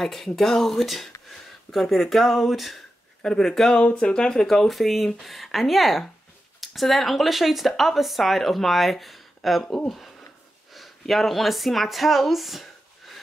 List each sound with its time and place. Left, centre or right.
0.0 s speech: centre
3.2 s speech: centre
4.6 s speech: centre